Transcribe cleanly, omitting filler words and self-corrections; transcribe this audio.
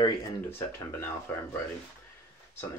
Very end of September now for embroidery. Something.